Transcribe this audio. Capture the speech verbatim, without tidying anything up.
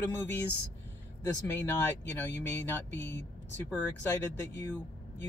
To movies, this may not, you know, you may not be super excited that you, you